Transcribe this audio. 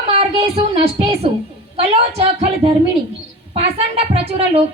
માર્ગેષુ નષ્ટેષુ કલો ચ ખલ ધર્મિણી પાષંડ પ્રચુર.